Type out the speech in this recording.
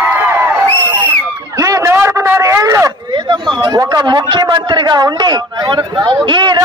ఈ 4.5 ఏళ్ళు ఒక ముఖ్యమంత్రిగా ఉండి ఈ